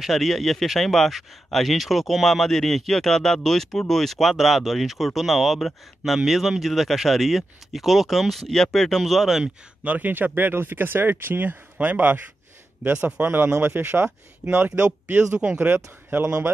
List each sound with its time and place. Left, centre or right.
0.0 s speech: centre
9.8 s speech: right